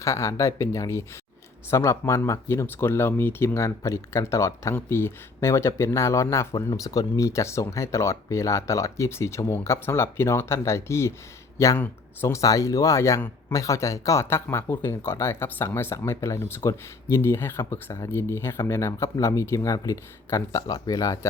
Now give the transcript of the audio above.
ค่าอาหารได้เป็นอย่างดี สำหรับมันหมักยีสต์หนุ่มสกลเรามีทีมงานผลิตกันตลอดทั้งปี ไม่ว่าจะเป็นหน้าร้อนหน้าฝนหนุ่มสกลมีจัดส่งให้ตลอดเวลาตลอด 24 ชั่วโมงครับสำหรับพี่น้องท่านใดที่ยังสงสัยหรือว่ายังไม่เข้าใจก็ทักมาพูดคุยกันก่อนได้ครับ สั่งไม่สั่งไม่เป็นไรหนุ่มสกลยินดีให้คำปรึกษายินดีให้คำแนะนำครับเรามีทีมงานผลิตกันตลอดเวลาจะ